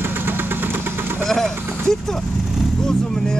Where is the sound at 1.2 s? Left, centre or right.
Centre.